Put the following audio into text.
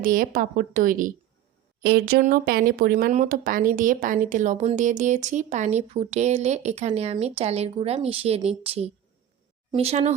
দিয়ে পাঁপড় তৈরি। এর জন্য প্যানে পরিমাণ মতো পানি দিয়ে পানিতে লবণ দিয়ে দিয়েছি। পানি ফুটে এলে এখানে আমি চালের গুঁড়া মিশিয়ে নিচ্ছি। মিশানো।